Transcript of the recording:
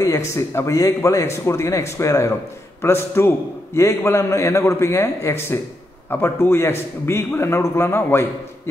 X. அப்போ ஏக்கு பதிலாக எக்ஸ் கொடுத்தீங்கன்னா எக்ஸ் ஸ்கொயர் ஆயிரும். ப்ளஸ் 2, ஏக்கு பதிலாக என்ன கொடுப்பீங்க? எக்ஸ். அப்போ 2x. பிக்கு பதிலாக என்ன கொடுக்கலாம்னா ஒய்.